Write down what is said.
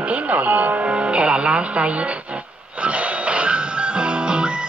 Kaj la lastaj.